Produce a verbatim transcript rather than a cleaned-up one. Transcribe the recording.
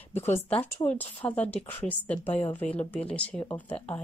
because that would further decrease the bioavailability of the iron.